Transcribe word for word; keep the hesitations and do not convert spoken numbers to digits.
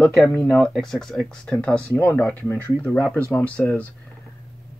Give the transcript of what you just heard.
Look at Me Now XXXTentacion documentary, the rapper's mom says.